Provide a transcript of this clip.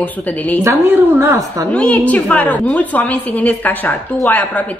100 de lei. Dar nu e rău în asta. Nu e ceva rău. Mulți oameni se gândesc așa, tu ai aproape